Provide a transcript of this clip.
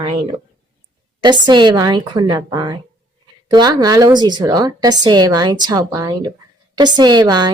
င်းတို့10ပိုင်း9ပိုင်းသူက5လုံးစီဆိုတော့10ပိုင်း6ပိုင်းတို့10ပိုင်